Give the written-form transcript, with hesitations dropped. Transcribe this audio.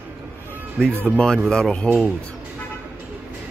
Leaves the mind without a hold.